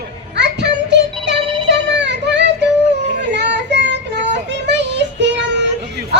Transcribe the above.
અથમ ચિત્તમ સમાધાતુ ન શક્નોષિ મયિ સ્થિરમ.